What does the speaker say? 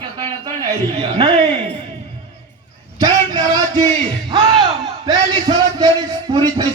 કે ત્રણે ત્રણે હારી ગયા. નહીં. ચરણ મહારાજજી. હા. પહેલી શરત તેની પૂરી થઈ.